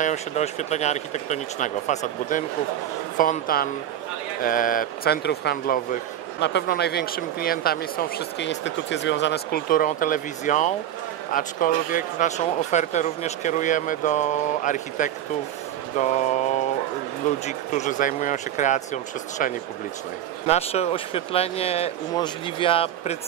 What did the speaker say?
Się do oświetlenia architektonicznego, fasad budynków, fontan, centrów handlowych. Na pewno największymi klientami są wszystkie instytucje związane z kulturą, telewizją, aczkolwiek naszą ofertę również kierujemy do architektów, do ludzi, którzy zajmują się kreacją przestrzeni publicznej. Nasze oświetlenie umożliwia